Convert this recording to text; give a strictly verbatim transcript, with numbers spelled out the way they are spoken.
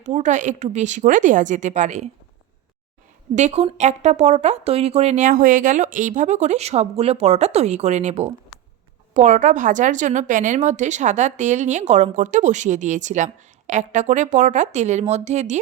পুরোটা একটু বেশি করে দেওয়া যেতে পারে। দেখুন, একটা পরোটা তৈরি করে নেওয়া হয়ে গেল। এইভাবে করে সবগুলো পরোটা তৈরি করে নেব। পরোটা ভাজার জন্য প্যানের মধ্যে সাদা তেল নিয়ে গরম করতে বসিয়ে দিয়েছিলাম। একটা করে পরোটা তেলের মধ্যে দিয়ে।